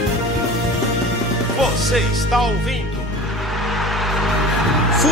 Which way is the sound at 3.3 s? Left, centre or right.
Centre.